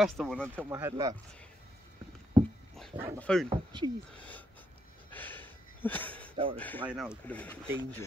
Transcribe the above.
That's the one I tilt my head left. My phone. Jeez. That was flying out. Could have been dangerous.